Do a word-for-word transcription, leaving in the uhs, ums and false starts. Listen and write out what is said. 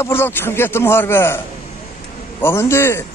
Buradan çıxıb getdi müharibə. Bax indi.